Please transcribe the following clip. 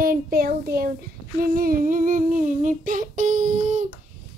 Fell down. Batman.